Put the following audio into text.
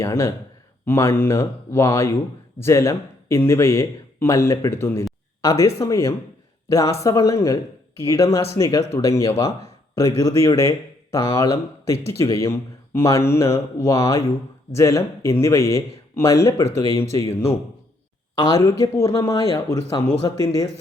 ആണ്. മണ്ണ്, വായു, ജലം എന്നിവയെ മലിനപ്പെടുത്തുന്നില്ല. അതേസമയം രാസവളങ്ങൾ, കീടനാശിനികൾ തുടങ്ങിയവ പ്രകൃതിയുടെ താളം തെറ്റിക്കുകയും മണ്ണ്, വായു, ജലം എന്നിവയെ മലിനപ്പെടുത്തുകയും ചെയ്യുന്നു. ആരോഗ്യപൂർണമായ ഒരു സമൂഹത്തിന്റെ.